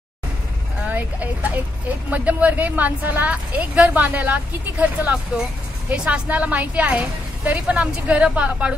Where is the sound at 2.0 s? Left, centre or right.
Centre.